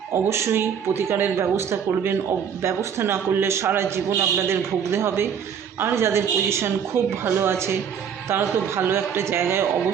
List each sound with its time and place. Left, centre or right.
0.3 s a woman's voice: right